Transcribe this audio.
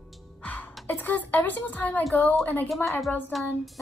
It's because every single time I go and I get my eyebrows done,